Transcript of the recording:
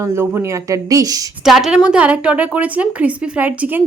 লোভনীয় একটা ডিশ। স্টার্টারের মধ্যে আরেকটা অর্ডার করেছিলাম crispy fried chicken.